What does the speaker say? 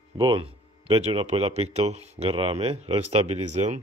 Bun, mergem înapoi la pictograme, îl stabilizăm.